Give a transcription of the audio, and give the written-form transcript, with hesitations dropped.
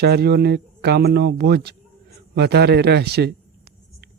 કામનો બોજ વધારે રહેશે.